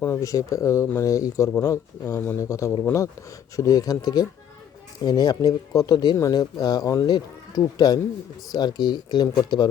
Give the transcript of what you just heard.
কোনো বিষয়ে মানে করবো না, মানে কথা বলবো না। শুধু এখান থেকে এনে আপনি কতদিন মানে অনলি 2 টাইম আর কি ক্লেম করতে পারবেন।